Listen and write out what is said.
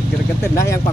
Gregetin dah yang.